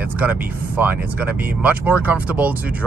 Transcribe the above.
It's gonna be fun. It's gonna be much more comfortable to drive.